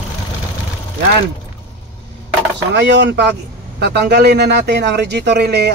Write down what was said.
Yan. So ngayon, pag tatanggalin na natin ang radiator relay.